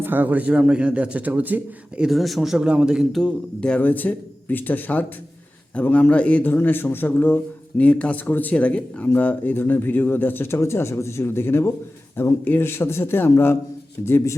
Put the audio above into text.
ফাঁকা ঘর হিসেবে আমরা এখানে দেওয়ার চেষ্টা করছি। এই ধরনের সমস্যাগুলো আমাদের কিন্তু দেওয়া রয়েছে পৃষ্ঠা 60, এবং আমরা এই ধরনের সমস্যাগুলো নিয়ে কাজ করেছি এর আগে। আমরা এই ধরনের ভিডিওগুলো দেওয়ার চেষ্টা করেছি, আশা করছি সেগুলো দেখে নেব। এবং এর সাথে সাথে আমরা যে বিষয়